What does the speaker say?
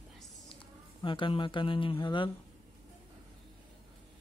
Makan makanan yang halal.